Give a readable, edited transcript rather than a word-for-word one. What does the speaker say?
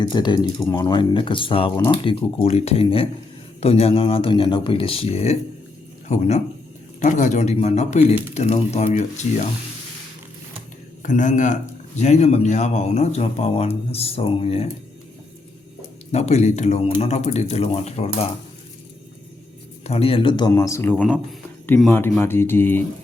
တက်တဲ့ညီကိုမောင်တို့နဲ့ကစားပေါ့နော်ဒီကိုကိုလေးထိန်းနေ3953ညနောက်ပိတ်လေးရှိရဲဟုတ်ပြီနော်နောက်တစ်ခါကျွန်တော်ဒီမှာနောက်ပိတ်လေးတစ်လုံးသွားပြီးတော့ကြည့်အောင်ခဏကရိုင်းတော့မများပါဘူးနော်ကျွန်တော်ပါဝါနှစ်စုံရဲ့နောက်ပိတ်လေးတစ်လုံးပေါ့နော်နောက်ပိတ်လေးတစ်လုံးကတော်တော်လာဒါလေးကလွတ်သွားမှာဆိုလို့ပေါ့နော်ဒီမှာဒီ။